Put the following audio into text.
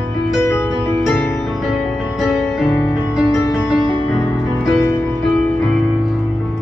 (no speech)